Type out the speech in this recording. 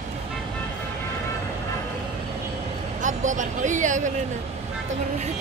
আব্বু আবার হইয়া গেল না তোমার।